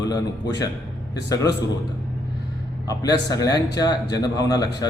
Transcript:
आंदोलन, उपोषण हे सगळं सुरू होतं. आपल्या सगळ्यांच्या जनभावना लक्षात.